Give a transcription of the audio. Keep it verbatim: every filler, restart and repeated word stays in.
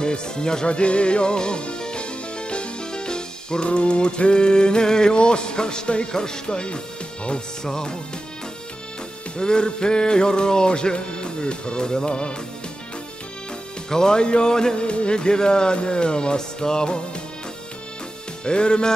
Nežadėjo. Krūtinė jos karštai, karštai alsavo, virpėjo rožė kruvina. Klajonė gyvenimas tavo ir.